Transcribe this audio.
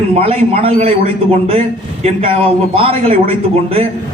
மலை மணல்களை உடைத்துக் கொண்டு, என் பாறைகளை உடைத்துக் கொண்டு.